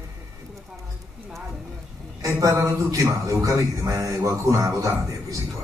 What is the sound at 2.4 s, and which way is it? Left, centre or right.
Speech, right.